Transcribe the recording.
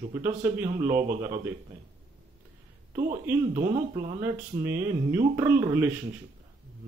Jupiter से भी हम लॉ वगैरह देखते हैं। तो इन दोनों प्लैनेट्स में न्यूट्रल रिलेशनशिप है।